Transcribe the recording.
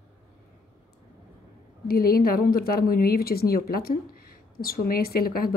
Die lijn daaronder, daar moet je nu eventjes niet op letten. Dus voor mij is het eigenlijk echt